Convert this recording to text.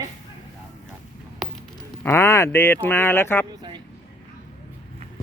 เดทมาแล้วครับ